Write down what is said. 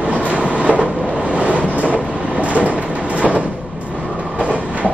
(no speech)